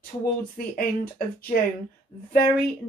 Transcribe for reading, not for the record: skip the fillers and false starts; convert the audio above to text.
towards the end of June. Very